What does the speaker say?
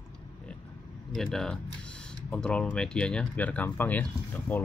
Ya, ini ada kontrol medianya biar gampang ya, ada volume.